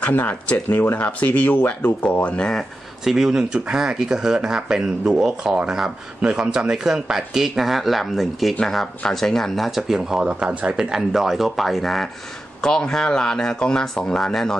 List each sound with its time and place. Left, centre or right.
0.0 s speech: left
2.2 s speech: centre
3.0 s speech: centre
9.7 s speech: centre